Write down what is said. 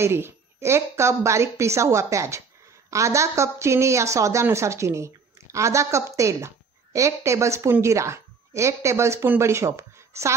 1 cup बारीक पिसा हुआ प्याज, आधा कप चीनी या स्वादानुसार चीनी, आधा कप तेल, 1 टेबलस्पून जीरा, 1 टेबलस्पून बड़ी सौंफ, 7।